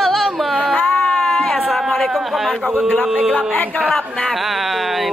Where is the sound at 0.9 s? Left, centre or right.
Centre.